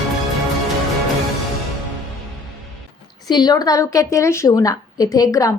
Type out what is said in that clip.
सिल्लोड तालुक्यातील शिवना येथे ग्राम.